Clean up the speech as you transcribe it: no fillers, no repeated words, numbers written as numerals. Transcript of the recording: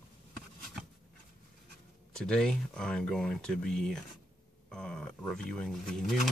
Today I'm going to be reviewing the new